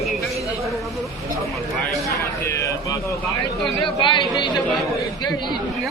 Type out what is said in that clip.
ભાઈ તો છે, ભાઈ.